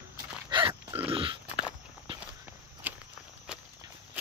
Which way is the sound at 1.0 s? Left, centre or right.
Right.